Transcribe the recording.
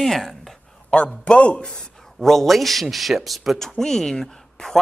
Are both relationships between